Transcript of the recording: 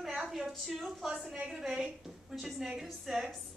Math, you have 2 plus a negative 8, which is negative 6.